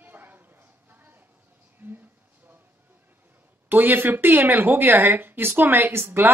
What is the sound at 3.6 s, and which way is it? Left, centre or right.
A woman's voice, right.